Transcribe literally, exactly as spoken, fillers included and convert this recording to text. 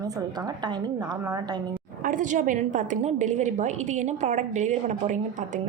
சொல்லியிருக்காங்க. டைமிங் நார்மலான டைமிங். அடுத்த ஜாப் என்னென்னு பார்த்தீங்கன்னா டெலிவரி பாய். இது என்ன ப்ராடக்ட் டெலிவரி பண்ண போகிறீங்கன்னு பார்த்தீங்கன்னா.